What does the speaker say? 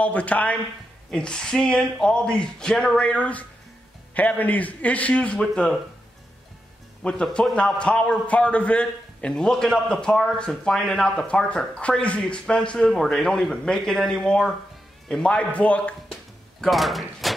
All the time and seeing all these generators having these issues with the putting out power part of it and looking up the parts and finding out the parts are crazy expensive or they don't even make it anymore. In my book, garbage.